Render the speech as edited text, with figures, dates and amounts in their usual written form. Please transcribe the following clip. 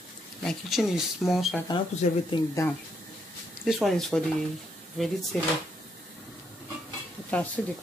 My kitchen is small, so I cannot put everything down. This one is for the vegetable. You can see the